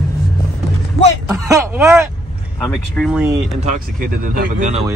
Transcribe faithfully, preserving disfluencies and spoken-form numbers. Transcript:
What? What? I'm extremely intoxicated and have a gun away.